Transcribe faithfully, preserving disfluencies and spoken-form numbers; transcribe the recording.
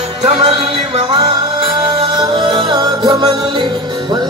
تملي معاك تملي.